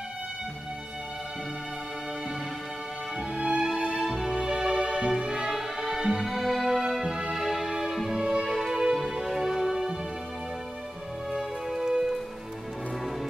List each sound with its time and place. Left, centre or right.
3.3 s music: centre
5.5 s music: centre
7.8 s music: centre
11.3 s music: centre